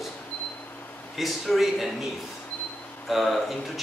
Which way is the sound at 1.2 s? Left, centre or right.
Centre.